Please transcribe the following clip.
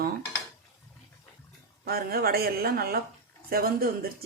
பாருங்கள், வடையெல்லாம் நல்லா செவந்து வந்துருச்சு.